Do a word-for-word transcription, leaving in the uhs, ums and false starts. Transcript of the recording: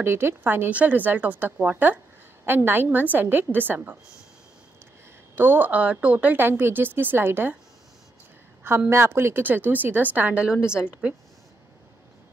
Audited financial result of the quarter and nine months ended December. तो total ten pages की slide है। हम मैं आपको लेके चलती हूँ सीधा stand alone result पे।